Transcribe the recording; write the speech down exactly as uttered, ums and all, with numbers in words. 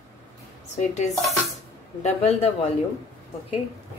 So it is double the volume. Okay.